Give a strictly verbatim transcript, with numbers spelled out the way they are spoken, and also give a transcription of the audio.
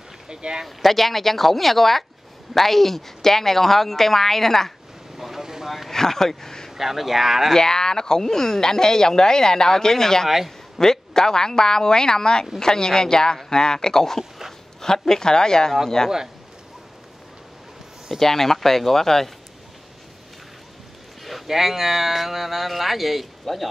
Cây trang. Cây trang này trang khủng nha cô bác. Đây, trang này còn hơn cây mai nữa nè. Sao nó già đó. Già nó khủng, anh thấy dòng đế nè, đâu kiếm nha. Biết cỡ khoảng ba mươi mấy năm á, khanh như cha nè, cái cụ hết biết hồi đó giờ. Dạ. Cái trang này mất tiền của bác ơi. Trang lá gì? Lá nhỏ.